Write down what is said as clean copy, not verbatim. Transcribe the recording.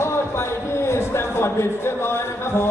ทอดไปที่สแตมฟอร์ดบริดจ์เรียบร้อยนะครับผม